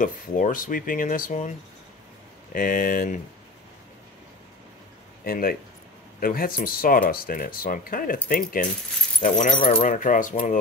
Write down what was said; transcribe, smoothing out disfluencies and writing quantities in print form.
The floor sweeping in this one, and it had some sawdust in it, so I'm kind of thinking that whenever I run across one of